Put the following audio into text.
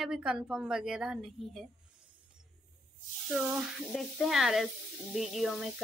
अभी कंफर्म वगैरह नहीं है, तो देखते हैं RS video में।